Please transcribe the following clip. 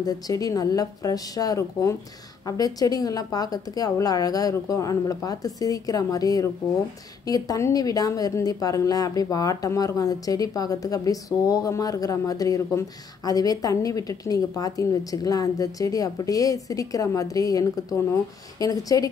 அந்த செடி நல்லா ஃப்ரெஷ்ஷாக இருக்கும். அப்படியே செடிங்கள்லாம் பார்க்கறதுக்கே அவ்வளோ அழகாக இருக்கும். நம்மளை பார்த்து சிரிக்கிற மாதிரியே இருக்கும். நீங்கள் தண்ணி விடாமல் இருந்து பாருங்களேன், அப்படியே வாட்டமாக இருக்கும். அந்த செடி பார்க்கறதுக்கு அப்படியே சோகமாக இருக்கிற மாதிரி இருக்கும். அதுவே தண்ணி விட்டுட்டு நீங்கள் பார்த்தீங்கன்னு வச்சுக்கலாம், அந்த செடி அப்படியே சிரிக்கிற மாதிரி எனக்கு தோணும். எனக்கு செடி.